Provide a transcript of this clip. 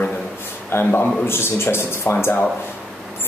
Them. But I was just interested to find out.